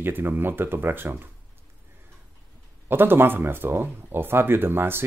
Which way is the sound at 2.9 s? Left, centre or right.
Right.